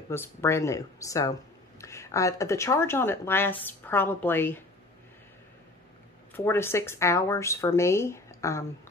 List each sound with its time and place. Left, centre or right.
0.1 s speech: centre
6.3 s speech: centre